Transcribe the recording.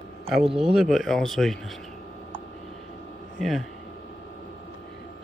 I would load it, but also, yeah.